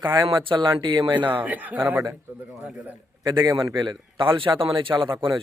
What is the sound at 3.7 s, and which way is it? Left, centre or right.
Speech, right.